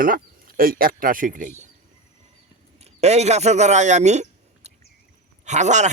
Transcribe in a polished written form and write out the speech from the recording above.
না, এই একটা শিকড়েই এই গাছের দ্বারাই আমি হাজার।